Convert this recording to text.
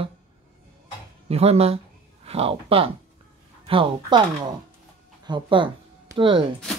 你会吗？好棒，好棒哦，好棒，对。